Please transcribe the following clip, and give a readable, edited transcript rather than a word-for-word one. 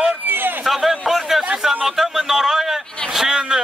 Să avem pârtie și să notăm în noroaie și în